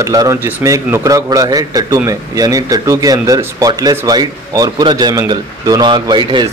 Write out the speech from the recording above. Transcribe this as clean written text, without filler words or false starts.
बतला रहा हूँ जिसमें एक नुकरा घोड़ा है टट्टू में, यानी टट्टू के अंदर स्पॉटलेस वाइट और पूरा जयमंगल, दोनों आंख वाइट है।